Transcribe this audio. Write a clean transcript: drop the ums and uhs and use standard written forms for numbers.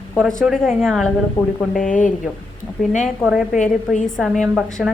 കുറച്ചുകൂടി കഴിഞ്ഞാൽ ആളുകൾ കൂടിക്കൊണ്ടേയിരിക്കും. പിന്നെ കുറേ പേര് ഇപ്പോൾ ഈ സമയം ഭക്ഷണം.